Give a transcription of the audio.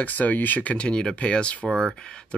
So you should continue to pay us for the